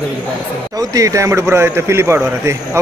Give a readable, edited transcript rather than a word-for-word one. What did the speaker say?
Chauthi time ಪೂರ ಐತೆ ಪಿಲಿ ಪಾಡುವರತೆ.